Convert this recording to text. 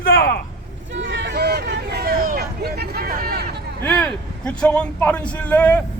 1. 구청은 빠른 시일 내에.